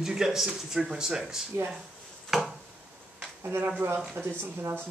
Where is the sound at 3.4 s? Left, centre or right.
Right.